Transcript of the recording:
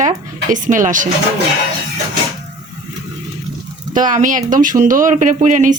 Smell আসে। তো আমি একদম সুন্দর করে পুড়ে নিচ্ছি।